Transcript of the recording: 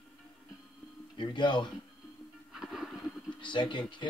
Here we go. Second kill.